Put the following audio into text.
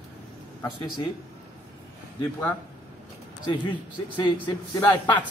Paske se de pwa, se jij, se bagay pati.